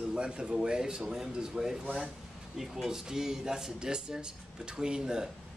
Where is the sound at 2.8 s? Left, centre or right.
Centre.